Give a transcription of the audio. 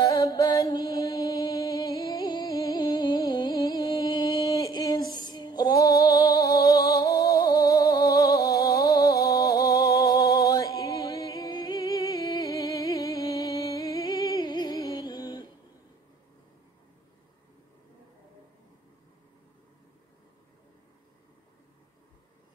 بني إسرائيل.